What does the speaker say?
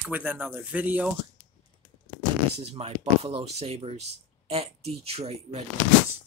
With another video. And this is my Buffalo Sabres at Detroit Red Wings.